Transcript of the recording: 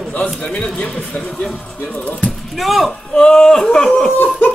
No, se termina el tiempo, se termina el tiempo. Pierdo dos. ¡No! ¡Oh!